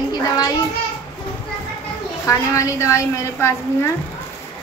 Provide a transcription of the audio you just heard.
की दवाई, खाने वाली दवाई मेरे पास भी है।